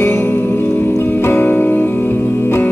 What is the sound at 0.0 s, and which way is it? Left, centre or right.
Music, left.